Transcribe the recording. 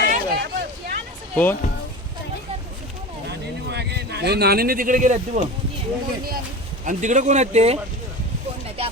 कोण? हे नाणीने तिकडे गेले ते बघ. आणि तिकडे कोण आहेत ते?